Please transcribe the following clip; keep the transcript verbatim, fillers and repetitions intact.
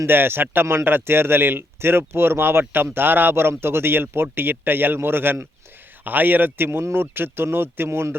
இந்த சட்டமன்ற தேர்தலில் திருப்பூர் மாவட்டம் தாராபுரம் தொகுதியில் போட்டியிட்ட எல். முருகன் ஆயிரத்தி முந்நூற்று தொண்ணூற்றி மூன்று.